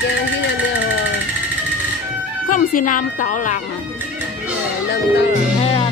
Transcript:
看毋是南投人啊。南投人。哎呀。